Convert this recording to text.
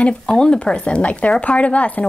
Of own the person, like they're a part of us and